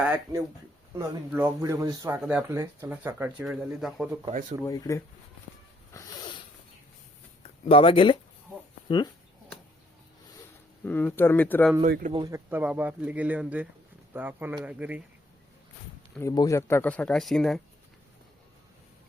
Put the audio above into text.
Back new नवीन blog व्हिडिओमध्ये स्वागत आहे आपले. चला, सकाळची वेळ झाली, दाखवतो काय सुरू आहे इकडे. बाबा गेले. हम्म? तर मित्रांनो, इकडे बघू शकता, बाबा आपले गेले म्हणजे. तर आपण घरी. हे बघू शकता कसा काय सीन आहे.